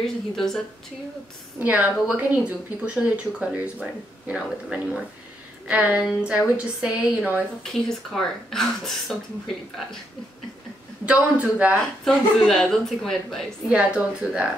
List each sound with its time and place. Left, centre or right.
0.0 s speech: centre
1.6 s a woman's voice: right
7.6 s speech: centre
11.1 s speech: centre
12.0 s speech: centre
13.7 s speech: centre